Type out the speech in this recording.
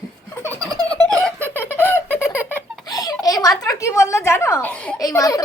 এই মাত্র কি বললো জানো? এই মাত্র।